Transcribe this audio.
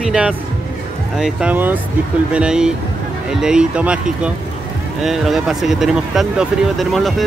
Ahí estamos, disculpen ahí el dedito mágico. Lo que pasa es que tenemos tanto frío que tenemos los dedos.